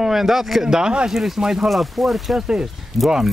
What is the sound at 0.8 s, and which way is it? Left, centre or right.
Speech, right.